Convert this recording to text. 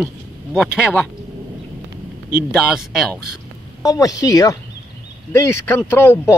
whatever it does else. Over here, this control box.